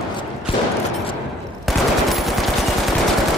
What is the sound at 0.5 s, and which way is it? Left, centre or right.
Fusillade, centre.